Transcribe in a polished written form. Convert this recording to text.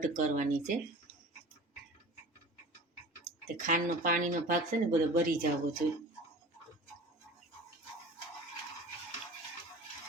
કરવાની છે. તે ખાંડનો પાણીનો ભાગ છે ને બધો બળી જવો જોઈએ.